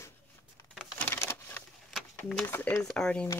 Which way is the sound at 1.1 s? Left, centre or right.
Left.